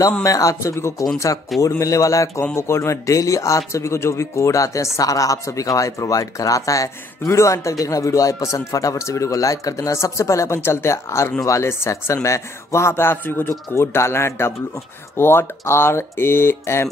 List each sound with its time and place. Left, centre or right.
0.2 s speech: left
1.6 s speech: left
2.5 s a man's voice: left
13.5 s a man's voice: left